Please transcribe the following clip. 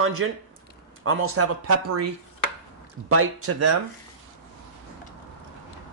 Pungent, almost have a peppery bite to them.